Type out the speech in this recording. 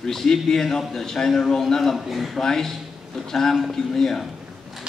Recipient of the Chainarong Nalampoon Prize, Utham Kimlia.